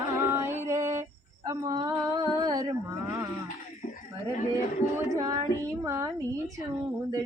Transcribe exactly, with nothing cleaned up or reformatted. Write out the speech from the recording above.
રે અમરમાં પરબે પૂજાણી માની ચૂંદડી.